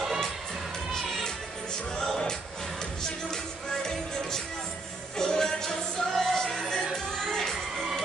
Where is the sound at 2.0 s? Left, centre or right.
Centre.